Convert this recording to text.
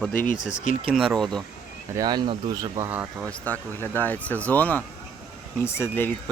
Подивіться, скільки народу. Реально дуже багато. Ось так виглядає ця зона. Місце для відпочинку.